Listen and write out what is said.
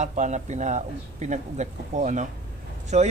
Na pinag-ugat ko po, ano. So